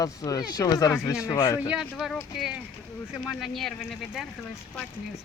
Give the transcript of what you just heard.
Що ви зараз відчуваєте? Що я 2 роки вже в мене нерви не видержали, спати не.